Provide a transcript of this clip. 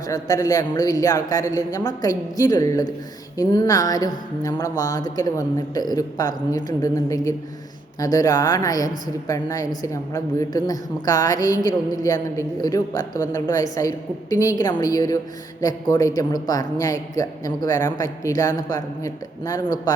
അത്തരല്ലേ, നമ്മൾ വലിയ ആൾക്കാരല്ലേ, നമ്മളെ കയ്യിലുള്ളത്. ഇന്നാരും നമ്മളെ വാതിക്കൽ വന്നിട്ട് ഒരു പറഞ്ഞിട്ടുണ്ടെന്നുണ്ടെങ്കിൽ അതൊരാണായാലും ശരി പെണ്ണായാലും ശരി, നമ്മളെ വീട്ടിൽ നിന്ന് നമുക്ക് ആരെങ്കിലും ഒന്നുമില്ല എന്നുണ്ടെങ്കിൽ ഒരു 10-12 വയസ്സായ ഒരു കുട്ടിനെയെങ്കിലും നമ്മൾ ഈ ഒരു റെക്കോർഡായിട്ട് നമ്മൾ പറഞ്ഞയക്കുക, നമുക്ക് വരാൻ പറ്റിയില്ല എന്ന് പറഞ്ഞിട്ട്. എന്നാലും നിങ്ങൾ.